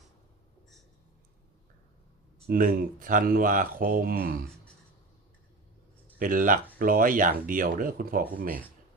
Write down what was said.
1 ธันวาคม เป็นหลักร้อยอย่างเดียวเด้อคุณพ่อคุณแม่